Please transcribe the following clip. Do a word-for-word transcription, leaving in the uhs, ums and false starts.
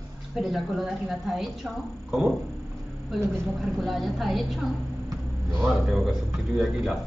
Pero ya con lo de arriba está hecho, ¿no? ¿Cómo? Pues lo que tú has calculado ya está hecho, ¿no? No, ahora tengo que sustituir aquí la